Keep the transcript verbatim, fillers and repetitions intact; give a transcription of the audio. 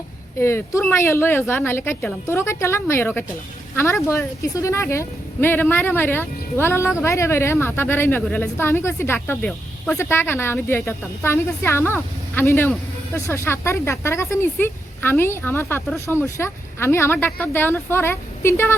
এ, তোর মাইয়া লয়ে যা, নাইলে কাটতাম, তোরও কাটতাম, মাইয়েরও কাটতাম। আমার কিছুদিন আগে মেয়ের মাইরে মাইরে ওয়ালার লগ বাইরে বাইরে মাথা বেড়াই মা করে লাগছে। তো আমি কইছি ডাক্তার দেও, কইছে টাকা নাই, আমি দিয়ে পারতাম। তো আমি কইছি আনো, আমি নেবো। তো স- সাত তারিখ ডাক্তারের কাছে নিছি আমি, আমার পাথরের সমস্যা। আমি আমার ডাক্তার দেওয়ানোর পরে তিনটা।